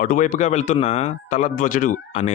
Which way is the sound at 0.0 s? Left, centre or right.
Left.